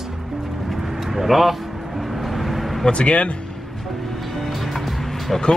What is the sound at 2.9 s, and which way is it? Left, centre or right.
Speech, left.